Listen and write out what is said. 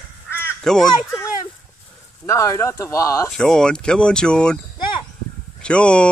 Come on. No, to him. No, not to us. Sean, come on, Sean. There. Sean.